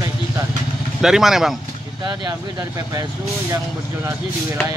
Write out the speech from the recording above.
Dari mana, Bang? Kita diambil dari PPSU yang berzonasi di wilayah.